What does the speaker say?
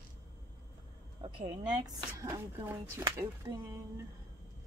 Okay, next I'm going to open.